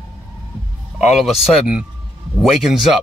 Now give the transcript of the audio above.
All of a sudden wakens up.